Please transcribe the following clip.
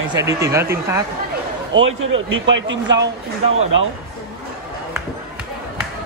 Anh sẽ đi tìm các team khác. Ôi chưa được đi quay team rau ở đâu?